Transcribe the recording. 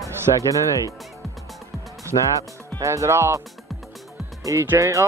Second and 8. Snap, hands it off. He changed.